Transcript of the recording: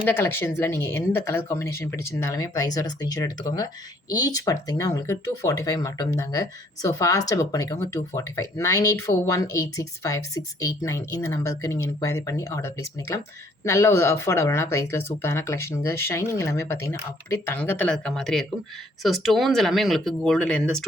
இந்த கலெக்ஷன்ஸில் நீங்கள் எந்த கலர் காம்பினேஷன் பிடிச்சிருந்தாலுமே ப்ரைஸோட ஸ்க்ரீன்ஷாட் எடுத்துக்கோங்க. ஈச் பார்த்தீங்கன்னா உங்களுக்கு 245 மட்டும் தாங்க. ஸோ ஃபாஸ்ட்டாக புக் பண்ணிக்கோங்க. 245. 9841865689 இந்த நம்பருக்கு நீங்கள் என்கொயரி பண்ணி ஆர்டர் ப்ளேஸ் பண்ணிக்கலாம். நல்ல ஒரு அஃபோர்டபுளான ப்ரைஸில் சூப்பரான கலெக்ஷனுங்க. ஷைனிங் எல்லாமே பார்த்தீங்கன்னா அப்படியே தங்கத்தில் இருக்க மாதிரி இருக்கும். ஸோ ஸ்டோன்ஸ் எல்லாமே உங்களுக்கு கோல்டில் எந்த ஸ்டோன்.